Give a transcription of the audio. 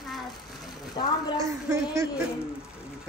Dá um abraço nele.